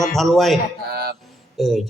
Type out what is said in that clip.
พารวย ครับ เออ